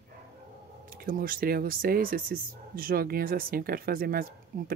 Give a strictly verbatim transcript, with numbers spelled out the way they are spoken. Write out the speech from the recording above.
Que eu mostrei a vocês, esses joguinhos assim, eu quero fazer mais um.